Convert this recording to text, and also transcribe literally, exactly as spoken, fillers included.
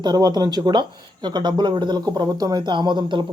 తర్వాత నుంచి కూడా ఈ యొక్క డబ్బుల విడుదలకు ప్రభుత్వం అయితే ఆమోదం తెలుపు.